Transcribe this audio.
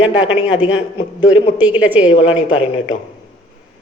ഉണ്ടാക്കണമെങ്കിൽ അധികം ഇതൊരു മുട്ടിക്കില്ല ചേരുവകളാണ് ഈ പറയുന്നത് കേട്ടോ.